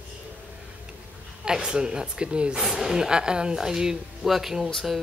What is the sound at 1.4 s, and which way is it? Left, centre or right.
Speech, centre.